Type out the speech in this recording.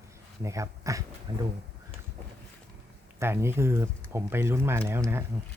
นะครับอ่ะมาดู แต่อันนี้คือผมไปลุ้นมาแล้วนะ